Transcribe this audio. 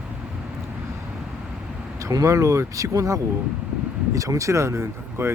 정말로 피곤하고 이 정치라는 거에.